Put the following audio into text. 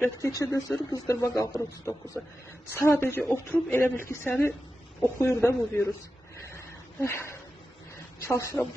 Keçəndən sonra qızdırma qalxır 39-a. Sadəcə oturub elə bil ki, səni oxuyur da bu virus. Çalışıram.